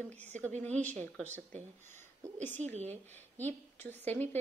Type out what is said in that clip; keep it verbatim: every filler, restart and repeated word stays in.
हम किसी से कभी नहीं शेयर कर सकते हैं। तो इसीलिए ये जो सेमी।